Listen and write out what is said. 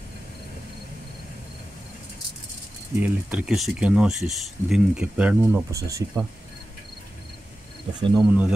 Οι ηλεκτρικές εκκενώσεις δίνουν και παίρνουν, όπως σας είπα. Το φαινόμενο.